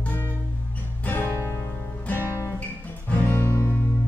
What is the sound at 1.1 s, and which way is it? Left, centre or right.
Music, left.